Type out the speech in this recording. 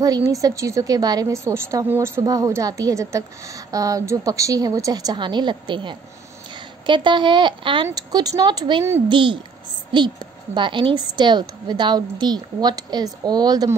भर इन्हीं सब चीज़ों के बारे में सोचता हूँ और सुबह हो जाती है जब तक जो पक्षी हैं वो चहचहाने लगते हैं। कहता है and could not win thee sleep by any stealth without thee what is all the।